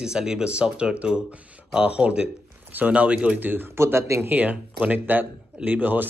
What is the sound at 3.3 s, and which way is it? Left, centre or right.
Speech, right.